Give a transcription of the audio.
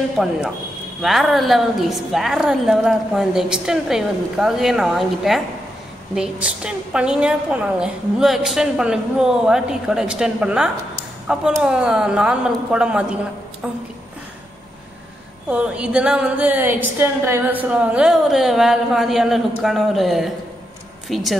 பண்ணலாம். வேறு level guys, வேறு லெவலாக இருக்கும். இந்த எக்ஸ்டெண்ட் டிரைவருக்காகவே நான் வாங்கிட்டேன். இந்த எக்ஸ்டெண்ட் பண்ணினே போனாங்க. இவ்வளோ எக்ஸ்டெண்ட் பண்ண, இவ்வளோ வாட்டி கூட எக்ஸ்டெண்ட் பண்ணால் அப்புறம் நார்மல் கூட மாற்றிக்கலாம். ஓகே, ஓ இதுனா வந்து எக்ஸ்டெண்ட் டிரைவர் சொல்லுவாங்க. ஒரு வேறு மாதிரியான லுக்கான ஒரு ஃபீச்சர்.